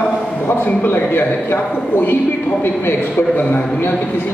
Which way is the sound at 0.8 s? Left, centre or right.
Left.